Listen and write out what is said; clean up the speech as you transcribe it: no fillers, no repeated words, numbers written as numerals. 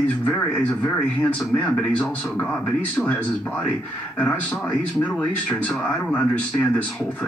He's a very handsome man, but he's also God, but he still has his body. And I saw he's Middle Eastern, so I don't understand this whole thing.